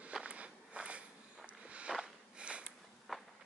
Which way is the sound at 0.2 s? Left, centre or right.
Right.